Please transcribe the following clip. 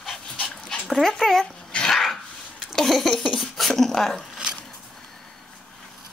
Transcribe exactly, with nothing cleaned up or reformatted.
Привет, привет. Чума.